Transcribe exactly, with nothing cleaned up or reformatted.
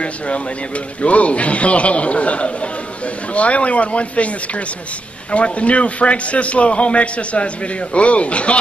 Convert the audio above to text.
Around my neighborhood. Whoa. Well, I only want one thing this Christmas. I want the new Frank Syslo home exercise video. Oh.